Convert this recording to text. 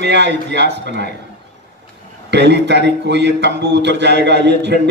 नया इतिहास बनाएगा। पहली तारीख को ये तंबू उतर जाएगा, ये झंडे।